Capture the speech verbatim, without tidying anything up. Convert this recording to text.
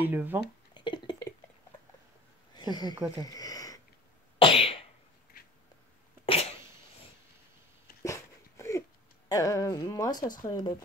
Et le vent. Ça serait quoi, toi? Euh, moi, ça serait le